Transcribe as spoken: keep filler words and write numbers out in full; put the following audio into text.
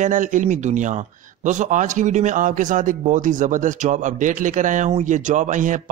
Channel इल्मी दुनिया। दोस्तों, आज की वीडियो में आपके साथ एक बहुत ही ज़बरदस्त जॉब अपडेट लेकर आया हूं। ये जॉब आई है।